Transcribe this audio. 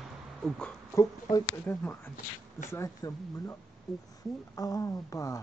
Und guckt euch das mal an. Das heißt ja auch schon, aber.